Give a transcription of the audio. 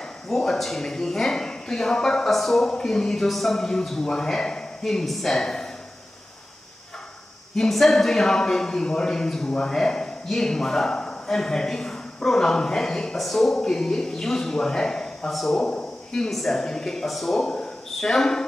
वो अच्छे नहीं हैं। तो यहाँ पर अशोक के लिए जो शब्द यूज हुआ है हिमसेल्फ, हिमसेल्फ जो यहाँ पे ये वर्ड यूज हुआ है ये हमारा एम्फेटिक प्रोनाउन है, ये अशोक के लिए यूज हुआ है, अशोक हिमसेल्फ, यानी कि अशोक स्वयं।